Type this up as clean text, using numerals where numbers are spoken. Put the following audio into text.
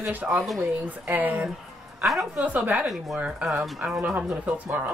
Finished all the wings and I don't feel so bad anymore. I don't know how I'm gonna feel tomorrow.